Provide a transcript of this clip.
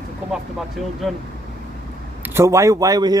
To come after my children. So why are we here?